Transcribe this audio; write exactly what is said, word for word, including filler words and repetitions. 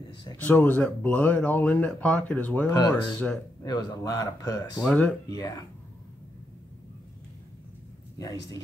So was that blood all in that pocket as well, Pus. Or is that? It was a lot of pus. Was it? Yeah. Yeah, I used to